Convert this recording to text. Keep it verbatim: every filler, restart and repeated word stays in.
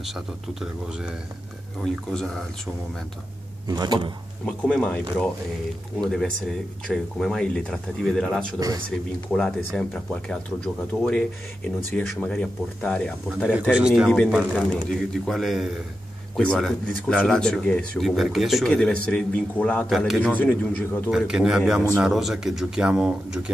Pensato a tutte le cose, ogni cosa al suo momento. Ma, ma come mai però eh, uno deve essere, cioè come mai le trattative della Lazio devono essere vincolate sempre a qualche altro giocatore e non si riesce magari a portare a, portare a termine indipendentemente? Di, di quale, Questo di quale discorso di Bergessio, di Bergessio comunque, perché deve essere vincolata alla decisione non, di un giocatore? Perché noi abbiamo una rosa che giochiamo, giochiamo.